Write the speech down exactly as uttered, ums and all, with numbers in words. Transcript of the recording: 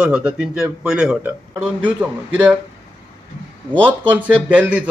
होता, तेंचे पयले होता काडून दिवचो म्हणून, कित्याक होच कॉन्सेप्ट दिल्लीचो.